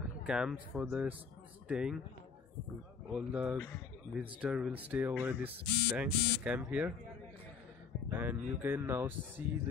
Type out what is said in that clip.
Camps for the staying. All the visitor will stay over this camp here, and you can now see.